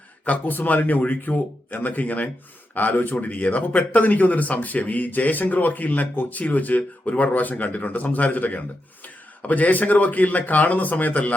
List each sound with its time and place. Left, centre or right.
0.3 s speech: left